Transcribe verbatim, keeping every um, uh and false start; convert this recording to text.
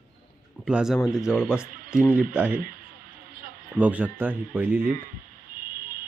प्लाझामध्ये जवळपास तीन लिफ्ट आहे. बघू शकता, ही पहिली लिफ्ट.